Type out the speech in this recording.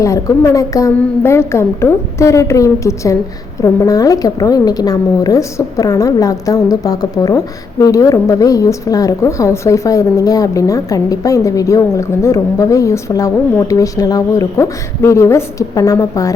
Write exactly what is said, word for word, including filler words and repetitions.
எல்லாருக்கும் வணக்கம். Welcome to Thiru dream kitchen. ரொம்ப நாளைக்கு அப்புறம் இன்றைக்கி நாம் ஒரு சூப்பரான விளாக் தான் வந்து பார்க்க போகிறோம். வீடியோ ரொம்பவே யூஸ்ஃபுல்லாக இருக்கும். ஹவுஸ் ஒய்ஃபாக இருந்தீங்க அப்படின்னா கண்டிப்பாக இந்த வீடியோ உங்களுக்கு வந்து ரொம்பவே யூஸ்ஃபுல்லாகவும் மோட்டிவேஷ்னலாகவும் இருக்கும். வீடியோவை ஸ்கிப் பண்ணாமல் பாருங்கள்.